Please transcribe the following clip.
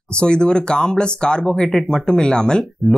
so இது ஒரு complex carbohydrate மட்டும் இல்லாமல்